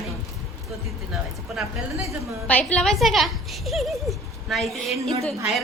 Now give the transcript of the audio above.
तो तिथे लावायचा, पण आपल्याला नाही जमत. पाईप लावायचा का? नाही, ते एंड इथून. बाहेर.